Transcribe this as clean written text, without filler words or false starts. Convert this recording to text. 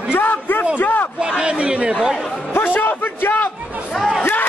Jab, jab, jab! Right handing in there, boy. Push off and jab! Yeah!